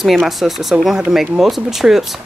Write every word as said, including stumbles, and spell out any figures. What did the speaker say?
Me and my sister, so we're gonna have to make multiple trips.